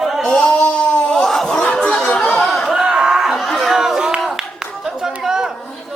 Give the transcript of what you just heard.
오, 아, 바로 앞쪽이에요. 천천히 가.